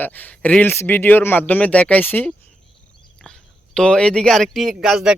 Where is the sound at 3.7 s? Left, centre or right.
Centre.